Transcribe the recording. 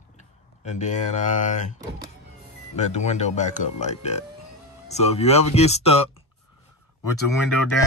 And then I let the window back up like that. So if you ever get stuck with the window down,